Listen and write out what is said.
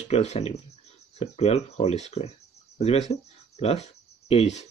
12 centimeter. So 12 whole square, বুজি পাইছে? Plus H.